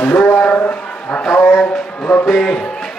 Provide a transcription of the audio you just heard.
Luar atau lebih.